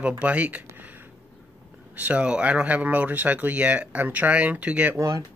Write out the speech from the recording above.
A bike, so I don't have a motorcycle yet. I'm trying to get one.